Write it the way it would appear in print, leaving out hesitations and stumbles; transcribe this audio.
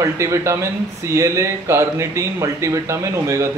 Multivitamin, CLA, carnitine, multivitamin, omega.